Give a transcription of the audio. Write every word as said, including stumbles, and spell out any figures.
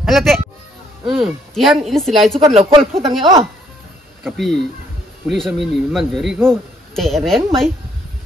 Ala te. Um tian in silai chu kan lo kol phot ange o. Kapi police ami ni man very go. Te reng mai.